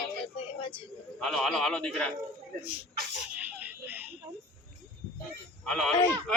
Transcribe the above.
હાલો હાલો હાલો દીકરા, હાલો હાલો.